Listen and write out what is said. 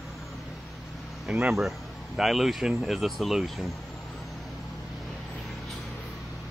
And remember, dilution is the solution.